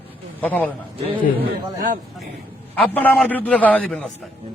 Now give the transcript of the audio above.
কথা বলে না। আপনারা আমার বিরুদ্ধে দাঁড়া দিবেন রাস্তায়।